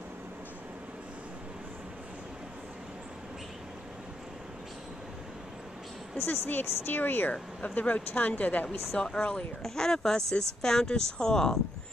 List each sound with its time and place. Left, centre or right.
6.2 s a woman's voice: left
6.5 s speech: left
7.6 s speech: left
8.9 s speech: centre
9.6 s speech: centre